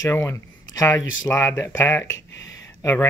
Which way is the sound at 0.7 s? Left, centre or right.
Left.